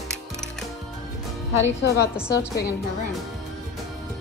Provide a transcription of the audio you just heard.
How do you feel about the silks being in her room?